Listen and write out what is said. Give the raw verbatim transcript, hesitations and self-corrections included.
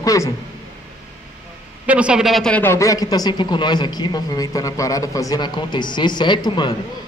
Coisa? Dando um salve da Batalha da Aldeia, que tá sempre com nós aqui, movimentando a parada, fazendo acontecer, certo, mano?